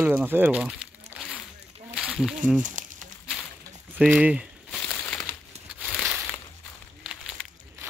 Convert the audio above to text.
Vuelve a nacer, va. Sí.